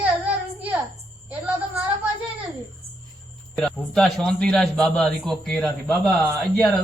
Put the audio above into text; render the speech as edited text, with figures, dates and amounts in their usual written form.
1000 રૂપિયા એટલા તો મારા પાસે નથી. ભૂપતા, શાંતિ રાખ, બાબા હજી કોક કે રાખે. બાબા, 11.